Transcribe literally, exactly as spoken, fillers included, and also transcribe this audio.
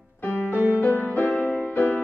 (no speech)